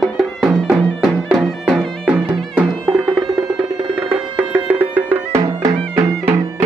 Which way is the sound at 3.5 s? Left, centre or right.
Right.